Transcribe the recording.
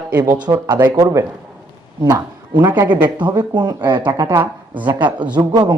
এবছর আদায় করবেন? না, উনাকে আগে দেখতে হবে কোন টাকাটা যাকাত যোগ্য এবং